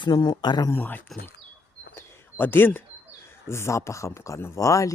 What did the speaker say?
Ароматні. Один з запахом конвалії.